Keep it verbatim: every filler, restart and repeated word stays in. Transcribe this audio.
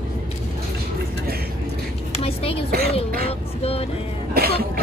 My steak is really looks good and cooked.